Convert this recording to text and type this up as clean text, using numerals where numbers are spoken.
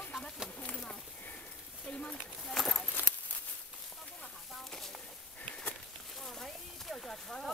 搭一程車啫嘛，4蚊靚仔，收工就行翻屋企。哇！喺邊度着彩？